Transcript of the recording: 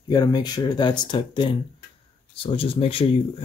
You got to make sure that's tucked in. So just make sure you